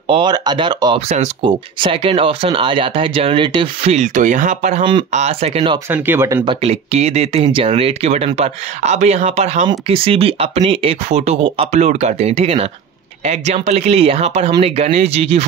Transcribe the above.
और other options को। Second option आ जाता है जनरेटिव फील। तो यहाँ पर हम सेकंड ऑप्शन के बटन पर क्लिक किए देते हैं, जनरेट के बटन पर। अब यहाँ पर हम किसी भी अपनी एक फ़ोटो को अपलोड करते हैं, ठीक है ना। एग्जाम्पल के लिए यहाँ पर हमने गणेश जी की